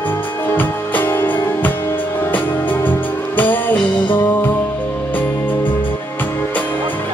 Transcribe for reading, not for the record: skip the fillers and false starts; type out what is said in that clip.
내일도.